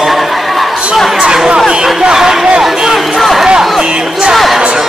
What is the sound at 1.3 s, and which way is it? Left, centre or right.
Speech, right.